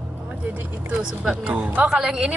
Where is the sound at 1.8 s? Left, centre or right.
Centre.